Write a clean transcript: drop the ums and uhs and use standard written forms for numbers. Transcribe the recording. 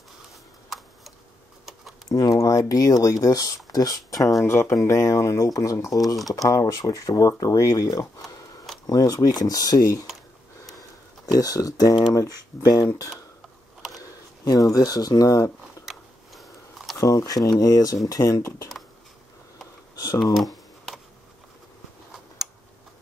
You know, ideally this turns up and down and opens and closes the power switch to work the radio. Well, as we can see, this is damaged, bent. You know, this is not functioning as intended. So,